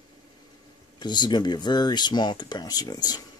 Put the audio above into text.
Because this is going to be a very small capacitance.